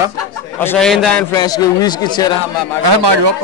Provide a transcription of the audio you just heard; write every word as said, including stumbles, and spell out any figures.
Og så henter jeg en flaske whisky til dig. Er han market op?